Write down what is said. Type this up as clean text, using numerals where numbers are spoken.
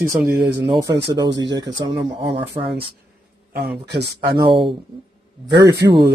See some DJs, and no offense to those DJs, because some of them are my friends, because I know very few.